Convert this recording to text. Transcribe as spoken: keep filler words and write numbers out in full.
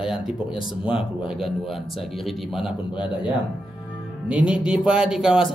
Yanti, pokoknya semua keluarga nuansa Giri dimanapun berada ya. Nini Dipa di kawasan.